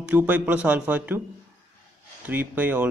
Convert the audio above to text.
2 pi plus alpha to 3 pi.